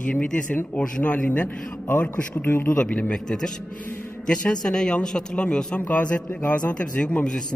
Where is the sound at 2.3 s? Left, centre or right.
Left.